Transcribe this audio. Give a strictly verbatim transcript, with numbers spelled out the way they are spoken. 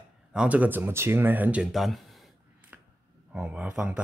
然后这个怎么清呢？很简单，哦，把它放大。